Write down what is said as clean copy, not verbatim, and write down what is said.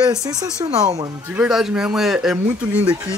É sensacional, mano. De verdade mesmo, é muito lindo aqui.